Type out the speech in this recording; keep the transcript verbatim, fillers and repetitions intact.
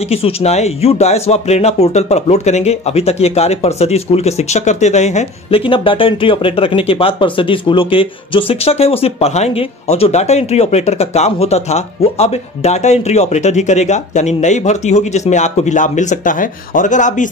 की सूचनाएं you DISE व प्रेरणा पोर्टल पर अपलोड करेंगे। अभी तक ये कार्य परिषदीय स्कूल के शिक्षक करते रहे हैं, लेकिन अब data entry operator रखने के बाद परिषदीय स्कूलों के जो शिक्षक है वो सिर्फ पढ़ाएंगे और जो data entry operator का काम होता था वो अब data entry operator ही करेगा। यानी नई भर्ती होगी जिसमें आपको भी लाभ मिल सकता है। और अगर आप भी